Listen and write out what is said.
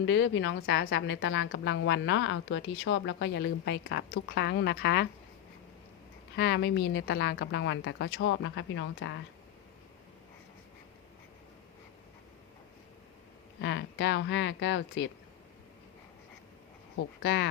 เด้อพี่น้องจ๋าจับในตารางกำลังวันเนาะเอาตัวที่ชอบแล้วก็อย่าลืมไปกลับทุกครั้งนะคะ5ไม่มีในตารางกำลังวันแต่ก็ชอบนะคะ พี่น้องจ๋า95 97 69